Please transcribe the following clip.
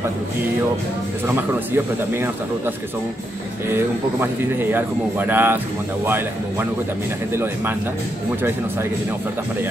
Trujillo, que son los más conocidos, pero también a nuestras rutas que son un poco más difíciles de llegar, como Huaraz, como Andahuaylas, como Huánuco, también la gente lo demanda y muchas veces no sabe que tiene ofertas para llegar.